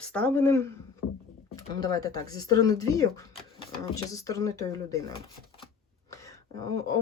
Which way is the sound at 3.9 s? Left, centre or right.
Centre.